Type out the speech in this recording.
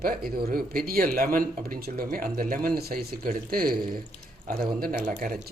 இப்போ இது ஒரு பெரிய லெமன் அப்படின்னு சொல்லுவோமே, அந்த லெமன் சைஸுக்கு எடுத்து அதை வந்து நல்லா கரைச்சி.